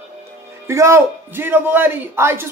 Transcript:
You go, Gino Valenti. I just